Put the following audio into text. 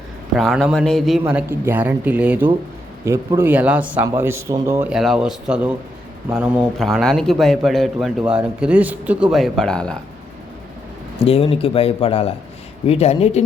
ప్రాణం అనేది మనకి గ్యారంటీ లేదు. ఎప్పుడు ఎలా సంభవిస్తుందో, ఎలా వస్తుందో. మనము ప్రాణానికి భయపడేటువంటి వారు క్రీస్తుకు భయపడాలా, దేవునికి భయపడాలా. వీటన్నిటిని.